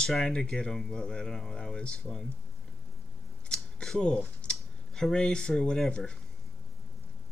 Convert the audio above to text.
Trying to get them, but I don't know, that was fun. Cool. Hooray for whatever.